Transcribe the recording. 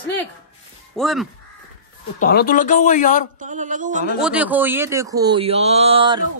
Snake. ओए वो ताला तो लगा हुआ है यार, ताला लगा हुआ है। वो देखो, ये देखो यार।